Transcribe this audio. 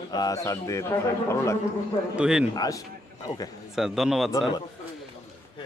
স্যারদের অনেক ভালো লাগতো। তুহিন। ওকে স্যার, ধন্যবাদ স্যার। ধন্যবাদ।